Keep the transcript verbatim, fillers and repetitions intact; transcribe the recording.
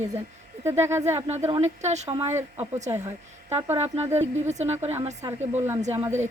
যান। এতে দেখা যায় আপনাদের অনেকটা সময়ের অপচয় হয়। তারপর আপনাদের বিবেচনা করে আমার স্যারকে বললাম যে আমাদের।